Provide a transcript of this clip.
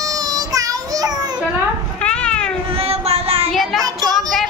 चलो, ये लोग चौंक गए।